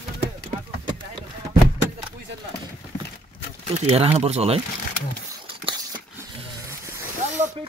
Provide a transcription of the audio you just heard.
त्यो त हेरेर राख्नुपर्छ होला है।